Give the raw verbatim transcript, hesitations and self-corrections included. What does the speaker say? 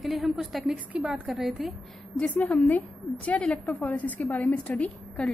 के लिए हम कुछ टेक्निक्स की बात कर रहे थे, जिसमें हमने जेल इलेक्ट्रोफोरेसिस के बारे में स्टडी कर।